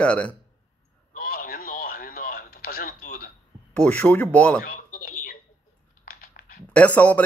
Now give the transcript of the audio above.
Cara? Enorme, enorme, enorme. Tô fazendo tudo. Pô, show de bola. Essa obra